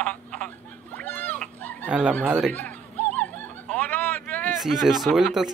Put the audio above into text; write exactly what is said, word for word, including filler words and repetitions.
A la madre. Si se suelta,